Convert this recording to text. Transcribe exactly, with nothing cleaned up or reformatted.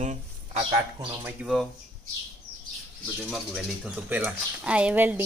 આ કાટખૂણો મગવો, બધું મગવે લીધું તો પેલા. આ એ વેલ્ડિંગ.